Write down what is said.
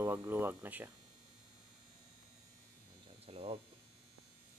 Luwag-luwag na siya. Diyan sa loob.